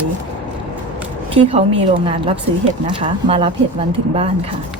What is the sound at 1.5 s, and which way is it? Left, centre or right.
Speech, centre.